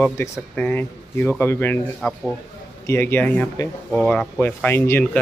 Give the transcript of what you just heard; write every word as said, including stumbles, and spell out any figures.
आप देख सकते हैं हीरो का भी ब्रांड आपको दिया गया है यहाँ पे। और आपको F I engine का।